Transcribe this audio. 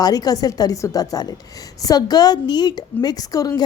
बारीक असेल तरीसुद्धा चालेल. सगळं नीट मिक्स करून घ्या.